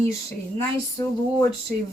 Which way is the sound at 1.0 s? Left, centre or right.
Centre.